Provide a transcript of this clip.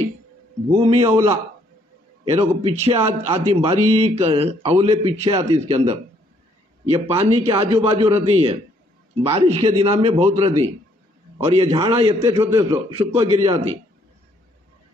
भूमि अवला, ये देखो पीछे आती बारीक अवले पीछे आती इसके अंदर। ये पानी के आजू बाजू रहती है, बारिश के दिनों में बहुत रहती, और ये झाड़ा इतने छोटे सुक्को गिर जाती।